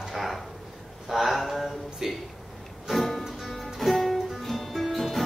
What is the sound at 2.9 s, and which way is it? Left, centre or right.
Music, centre.